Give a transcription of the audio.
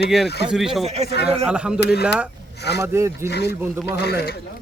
খিচুড়ি সব। আলহামদুলিল্লাহ, আমাদের ঝিলমিল বন্ধু মহলে।